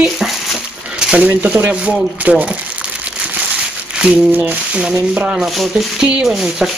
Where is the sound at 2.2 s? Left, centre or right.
Right.